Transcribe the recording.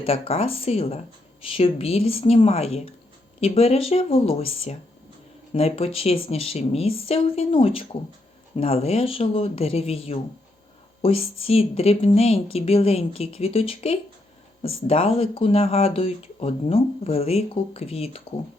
Така сила, що біль знімає і береже волосся. Найпочесніше місце у віночку належало деревію. Ось ці дрібненькі біленькі квіточки здалеку нагадують одну велику квітку.